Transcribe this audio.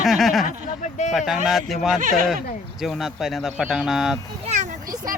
पटांगणात निवांत जेवणात पहिल्यांदा पटांगणात.